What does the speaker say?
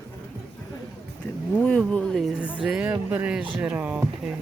Буйволи, зебри, жирафи.